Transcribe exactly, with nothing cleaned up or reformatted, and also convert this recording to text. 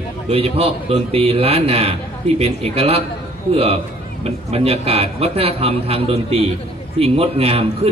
โดยเฉพาะดนตรีล้านนาที่เป็นเอกลักษณ์เพื่อบรรยากาศวัฒนธรรมทางดนตรีที่งดงามขึ้น